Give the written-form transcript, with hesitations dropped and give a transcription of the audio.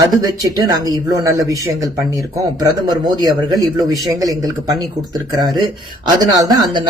அது வச்சுட்டு நாங்க இவ்ளோ நல்ல விஷயங்கள் பண்ணிருக்கோம், பிரதமர் மோடி அவர்கள் இவ்ளோ விஷயங்கள் எங்களுக்கு பண்ணி கொடுத்திருக்கிறாரு, அதனால்தான் அந்த.